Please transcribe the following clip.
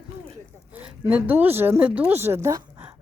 Не дуже, не дуже, да?